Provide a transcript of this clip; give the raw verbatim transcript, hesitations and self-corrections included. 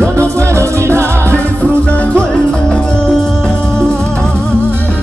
Yo no puedo olvidar. Disfrutando el lugar.